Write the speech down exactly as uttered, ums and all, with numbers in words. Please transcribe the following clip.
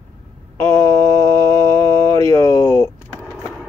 Audio.